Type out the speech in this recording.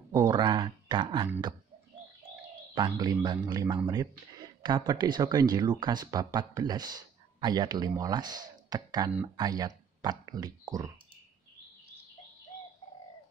Ora kaanggep. Panglimbang 5 menit kapethik saka Injil Lukas bab 14 ayat 15 tekan ayat 24.